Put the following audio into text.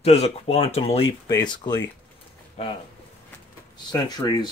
Does a quantum leap, basically, centuries.